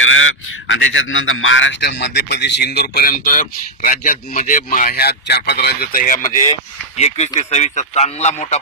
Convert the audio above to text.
आणि त्याच्यानंतर महाराष्ट्र, मध्य प्रदेश, इंदोरपर्यंत राज्यात म्हणजे ह्या 4-5 राज्याचा ह्या म्हणजे 21 ते 26 चांगला मोठा.